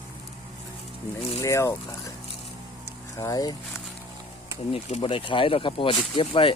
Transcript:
นึ่งแล้ว ขาย อันนี้ก็บ่ได้ขายดอกครับ เพราะว่าจะเก็บไว้